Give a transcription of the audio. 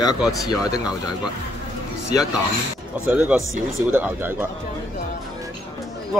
有一個慈愛的牛仔骨，試一啖。我食呢個小小的牛仔骨。哇！